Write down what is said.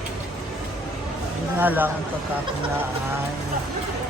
Yun nga lang, ang pagkapila ay.